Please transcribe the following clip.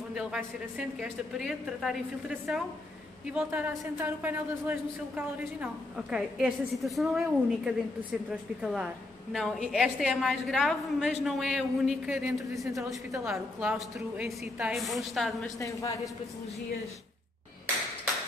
Onde ele vai ser assente, que é esta parede, tratar a infiltração e voltar a assentar o painel de azulejos no seu local original. Ok, esta situação não é única dentro do centro hospitalar? Não, esta é a mais grave, mas não é a única dentro do centro hospitalar. O claustro em si está em bom estado, mas tem várias patologias.